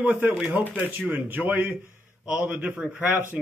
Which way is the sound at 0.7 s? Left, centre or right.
Right.